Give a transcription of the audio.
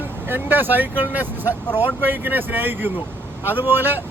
എന്റെ സൈക്കിളിനെ, റോഡ് ബൈക്കിനെ സ്നേഹിക്കുന്നു. അതുപോലെ.